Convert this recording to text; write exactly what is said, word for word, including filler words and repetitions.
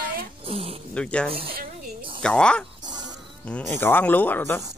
Đồ chơi. Cỏ. Ừ, cỏ ăn lúa rồi đó.